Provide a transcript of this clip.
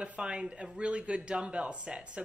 To find a really good dumbbell set. So